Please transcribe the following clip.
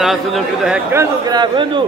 Nosso Núcleo do Recanto gravando.